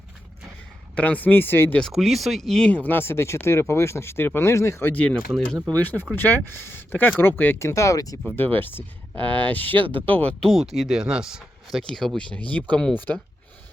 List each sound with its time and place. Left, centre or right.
0.9 s speech: centre
1.9 s speech: centre
2.7 s speech: left
4.9 s speech: centre
5.8 s speech: left
7.6 s speech: left
8.4 s speech: left
10.4 s speech: centre
11.8 s speech: centre